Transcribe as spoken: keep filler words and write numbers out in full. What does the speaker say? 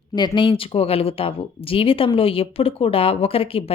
నిర్ణయించుకోగలుగుతావు. జీవితంలో ఎప్పుడు కూడా ఒకరికి.